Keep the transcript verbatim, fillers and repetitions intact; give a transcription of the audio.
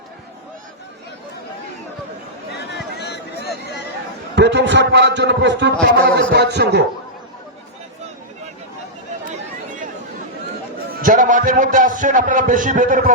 প্রথম শট মারার জন্য প্রস্তুত বামানগর বয়েজ সংঘ। যারা মাঠের মধ্যে আসছেন, আপনারা বেশি ভেতরে।